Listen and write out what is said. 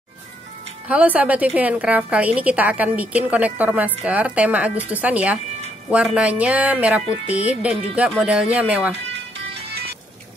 Halo sahabat Vivi Handcraft, kali ini kita akan bikin konektor masker tema Agustusan ya. Warnanya merah putih dan juga modelnya mewah.